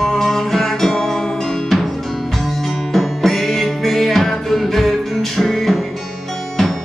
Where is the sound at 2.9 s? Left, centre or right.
Centre.